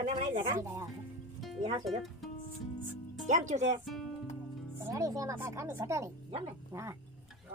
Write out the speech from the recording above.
મહેમાન આવી જાય કા? એ હાસુ જો. કેમ થયું છે? રેડી છે, એમાં કાંઈ ખામી ઘટે નહીં. એમ ને? હા.